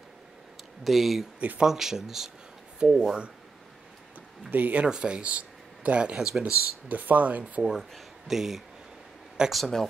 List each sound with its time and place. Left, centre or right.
0.8 s speech: centre
4.5 s speech: right
4.8 s speech: centre
6.1 s speech: centre
6.9 s speech: right
7.7 s speech: centre